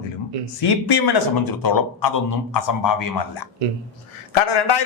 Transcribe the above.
CPM-നെ സംബന്ധിച്ചിടത്തോളം അതൊന്നും അസംഭാവ്യമല്ല. കാരണം